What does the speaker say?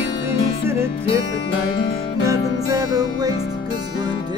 Things in a different light. Nothing's ever wasted, 'cause one day.